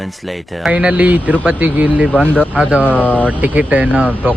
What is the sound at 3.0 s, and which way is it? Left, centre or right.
Speech, centre.